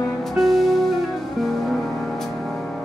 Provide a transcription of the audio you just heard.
(no speech)